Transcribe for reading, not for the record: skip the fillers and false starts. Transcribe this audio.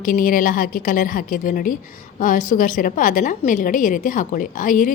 ನೀರೆಲ್ಲ ಹಾಕಿ ಕಲರ್ ಹಾಕಿದ್ವಿ ನೋಡಿ, ಶುಗರ್ ಸಿರಪ್, ಅದನ್ನು ಮೇಲ್ಗಡೆ ಈ ರೀತಿ ಹಾಕ್ಕೊಳ್ಳಿ. ಈ ರೀತಿ.